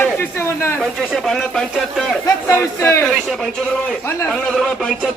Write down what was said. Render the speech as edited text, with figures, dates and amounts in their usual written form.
2550. 2550, 75. 2700. 2725 रुपये, 50 रुपये, 75.